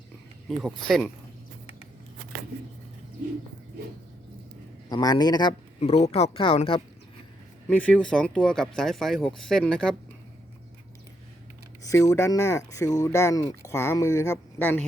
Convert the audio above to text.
มี 6 เส้น ประมาณนี้นะครับ รู้คร่าวๆนะครับ มีฟิวส์2ตัวกับสายไฟ 6 เส้นนะครับ ฟิวส์ด้านหน้า ฟิวส์ด้านขวามือครับ ด้าน